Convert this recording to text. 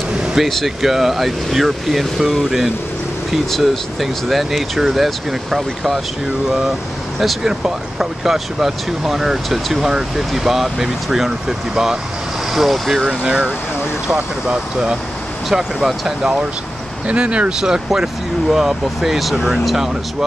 Basic European food and pizzas and things of that nature. That's going to probably cost you. That's going to probably cost you about 200 to 250 baht, maybe 350 baht. Throw a beer in there, you know, you're talking about $10. And then there's quite a few buffets that are in town as well.